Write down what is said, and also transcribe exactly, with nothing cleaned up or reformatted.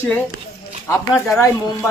আপনারা যারা এই মোমবাতি।